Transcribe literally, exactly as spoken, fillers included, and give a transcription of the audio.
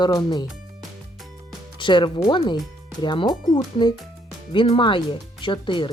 Сторони. Червоний прямокутник. Він має чотири.